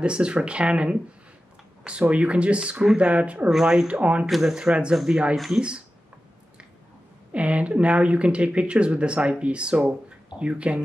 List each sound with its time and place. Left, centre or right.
0.0 s speech: right
3.4 s speech: centre; by 4.3 s right
4.3 s speech: centre
4.6 s speech: centre
7.3 s speech: right